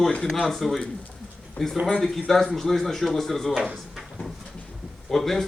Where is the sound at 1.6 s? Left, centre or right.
Left.